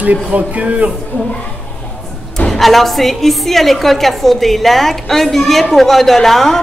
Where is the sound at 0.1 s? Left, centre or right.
Right.